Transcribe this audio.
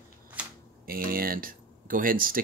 And go ahead and stick